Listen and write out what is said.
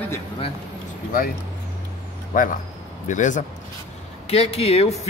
Ali dentro, né? Isso aqui vai lá, beleza? O que que eu fiz?